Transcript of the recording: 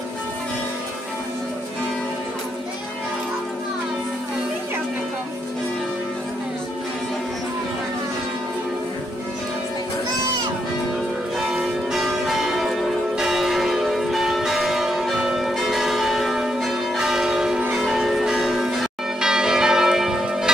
(no speech)